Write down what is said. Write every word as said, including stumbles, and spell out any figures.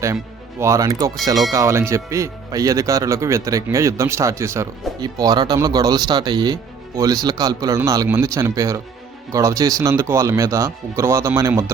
Time, వారానికి ఒక సెలవు కావాలని చెప్పి పై అధికారులకు వ్యతిరేకంగా యుద్ధం స్టార్ట్ చేశారు. ఈ పోరాటంలో గొడవలు స్టార్ట్ అయ్యి పోలీసుల కాల్పులలో నాలుగు మంది చనిపోయారు. గొడవ చేసినందుకు వాళ్ళ మీద ఉగ్రవాదం అనే ముద్ర.